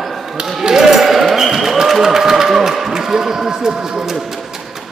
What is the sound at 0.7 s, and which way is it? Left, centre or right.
Basketball bounce, centre.